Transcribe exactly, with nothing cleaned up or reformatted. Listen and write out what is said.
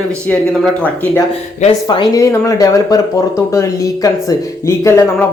വിഷയമായിരിക്കും നമ്മുടെ ട്രക്കിന്റെ. Guys, finally നമ്മളെ developer പുറത്തോട്ട് ഒരു ലീക്കൻസ്, ലീക്കല്ല, നമ്മളെ.